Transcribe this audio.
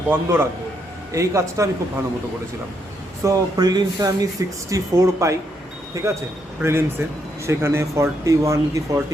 বন্ধ রাখবো, এই কাজটা আমি খুব ভালো মতো করেছিলাম। সো প্রিলিমসে আমি 64 পাই, ঠিক আছে, প্রিলিমসে। সেখানে 41 কি 40।